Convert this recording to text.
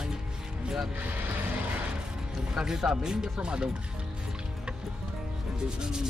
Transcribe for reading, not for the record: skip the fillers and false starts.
O caseiro tá bem deformadão.